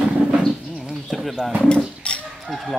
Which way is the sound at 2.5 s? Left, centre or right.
Centre.